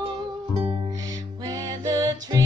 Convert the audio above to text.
Where the